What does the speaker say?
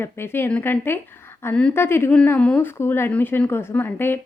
చెప్పేసి. ఎందుకంటే అంతా తిరుగున్నాము స్కూల్ అడ్మిషన్ కోసం. అంటే.